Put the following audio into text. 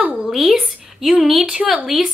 Least, you need to at least